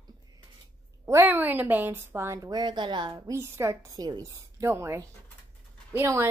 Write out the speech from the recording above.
When we're in a band spawned, we're gonna restart the series. Don't worry. We don't want